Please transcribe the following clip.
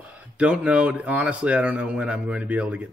Don't know, honestly, I don't know when I'm going to be able to get